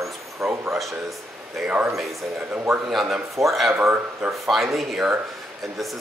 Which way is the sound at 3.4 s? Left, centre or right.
Centre.